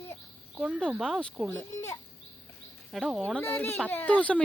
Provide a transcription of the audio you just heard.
കൊണ്ടുപോകും. വാ സ്കൂളിൽ. എടാ ഓണം ഇത് 10 ദിവസം.